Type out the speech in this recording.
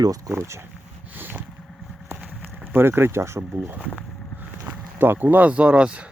Коротше. Перекриття, щоб було. Так, у нас зараз.